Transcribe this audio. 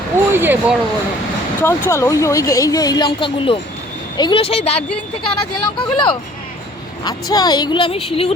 ওই যে বড় বড়। চল চল, ওই ওই এই যে এই লঙ্কাগুলো, এগুলো সেই দার্জিলিং থেকে আনা যে লঙ্কাগুলো। আচ্ছা, এগুলো আমি শিলিগুড়ি।